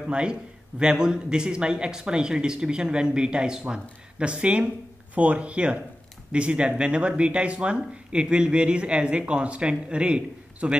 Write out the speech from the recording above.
My Weibull, this is my exponential distribution when beta is 1. The same for here. This is that whenever beta is 1, it will vary as a constant rate. So when